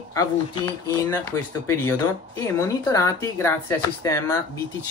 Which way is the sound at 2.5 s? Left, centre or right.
Centre.